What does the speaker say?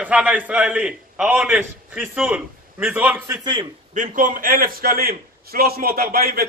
הצרכן הישראלי, העונש, חיסול, מזרון קפיצים, במקום 1,000 שקלים, 349.